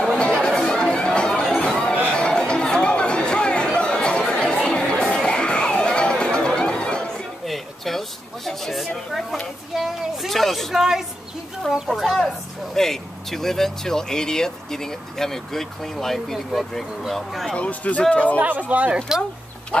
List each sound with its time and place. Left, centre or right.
0.1 s chatter: centre
4.6 s music: centre
7.4 s a sound: centre
12.7 s speech: centre
17.6 s speech: left
18.4 s speech: right
19.7 s speech: centre